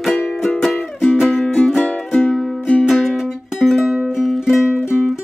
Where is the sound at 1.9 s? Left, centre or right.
Left.